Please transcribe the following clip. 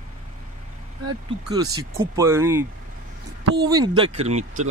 Е, тук си купа едни половин декар ми.